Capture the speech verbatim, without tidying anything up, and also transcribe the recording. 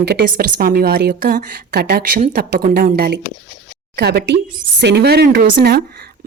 వెంకటేశ్వర స్వామి వారి యొక్క కటాక్షం తప్పకుండా ఉండాలి. కాబట్టి శనివారం రోజున.